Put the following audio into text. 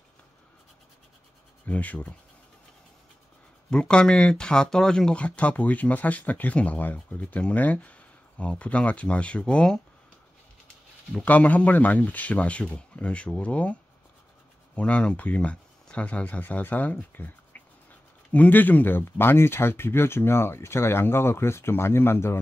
이런 식으로. 물감이 다 떨어진 것 같아 보이지만 사실상 계속 나와요. 그렇기 때문에 부담 갖지 마시고 물감을 한 번에 많이 묻히지 마시고 이런 식으로 원하는 부위만 살살살살살 이렇게 문대주면 돼요. 많이 잘 비벼주면, 제가 양각을 그래서 좀 많이 만들어.